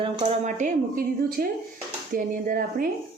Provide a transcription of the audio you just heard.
ગરમ કરવા માટે મૂકી દીધું છે. તેની અંદર આપણે